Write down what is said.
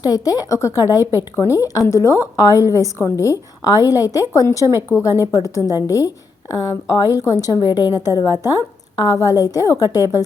అయితే ఒక కడాయి పెట్టుకొని అందులో ఆయిల్ వేసుకోండి. ఆయిల్ అయితే కొంచెం ఎక్కువగానే పడుతుందండి. ఆయిల్ కొంచెం వేడైన తర్వాత ఆవాలైతే ఒక టేబుల్